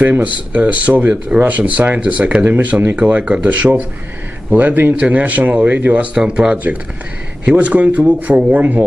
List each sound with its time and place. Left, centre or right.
0.0 s speech: right